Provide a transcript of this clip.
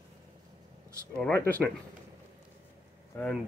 Looks all right, doesn't it? And